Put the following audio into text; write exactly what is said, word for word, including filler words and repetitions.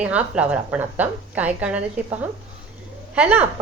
हा फ्लावर आपण आता काय करणार आहे ते पहा. ह्याला आपण.